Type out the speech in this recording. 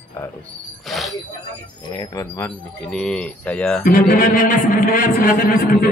Arus. Oke teman-teman, di sini saya Teman-teman yang masih di luar silakan masuk.